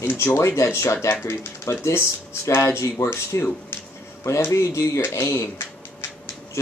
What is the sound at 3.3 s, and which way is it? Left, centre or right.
Speech, left.